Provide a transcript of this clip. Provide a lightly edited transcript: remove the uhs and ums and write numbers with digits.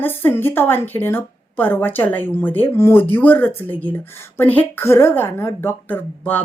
संगीता वानखेडेनं परवाच्या लाईव्हमध्ये मोदीवर रचलं गेलं, पण हे खरं गाणं डॉक्टर.